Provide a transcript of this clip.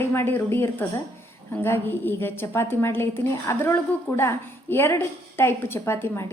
ಮಾಡಿ ರೂಢಿ ಇರ್ತದೆ. ಹಾಗಾಗಿ ಈಗ ಚಪಾತಿ ಮಾಡ್ಲಿಕತ್ತೀನಿ. ಅದರೊಳಗೂ ಕೂಡ ಎರಡು ಟೈಪ್ ಚಪಾತಿ ಮಾಡಿ.